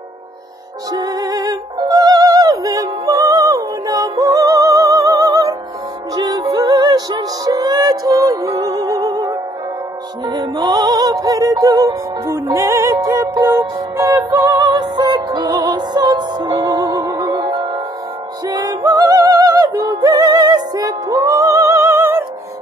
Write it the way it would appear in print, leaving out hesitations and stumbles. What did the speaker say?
Je m'en vais, mon amour, je veux chercher toujours. Je m'en perdu, vous n'êtes plus et vos échos sont sourds. Je m'en désespoir.